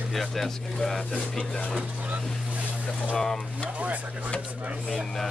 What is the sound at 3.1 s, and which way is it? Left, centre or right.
Speech, centre.